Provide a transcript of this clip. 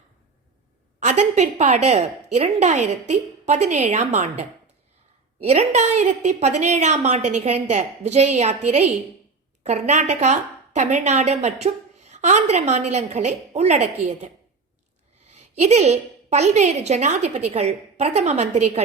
அதன் பிற்பாடு 2017ஆம் ஆண்டு 2017ஆம் ஆண்டு நிகழ்ந்த விஜய யாத்திரை கர்நாடகா, தமிழ்நாடு மற்றும் ஆந்திர மாநிலங்களை உள்ளடக்கியது. இதில் பல்வேறு ஜனாதிபதிகள், பிரதம மந்திரிகள்.